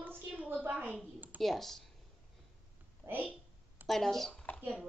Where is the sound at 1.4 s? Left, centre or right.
Centre.